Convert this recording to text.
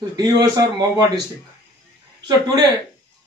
DO sir, Mahabubabad district. So today